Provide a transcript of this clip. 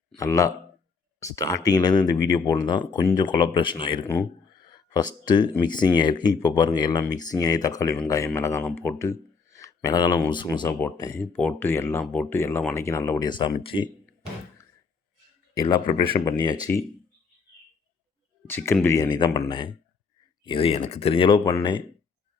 நல்லா ஸ்டார்டிங்லேருந்து இந்த வீடியோ போட்டிருந்தா கொஞ்சம் கொலாப்ரேஷன் ஆகிருக்கும். ஃபஸ்ட்டு மிக்சிங் ஆகிருக்கு. இப்போ பாருங்கள், எல்லாம் மிக்சிங் ஆகி தக்காளி, வெங்காயம், மிளகாலாம் போட்டு, மிளகாலாம் முழுசு முழுசாக போட்டேன். போட்டு எல்லாம் போட்டு எல்லாம் வணக்கி நல்லபடியாக சமைச்சு எல்லா ப்ரிப்ரேஷன் பண்ணியாச்சு. சிக்கன் பிரியாணி தான் பண்ணேன். ஏதோ எனக்கு தெரிஞ்ச அளவு பண்ணேன்.